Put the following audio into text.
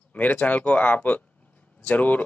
मेरे चैनल को आप ज़रूर।